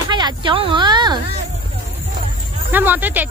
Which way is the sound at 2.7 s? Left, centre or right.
Centre.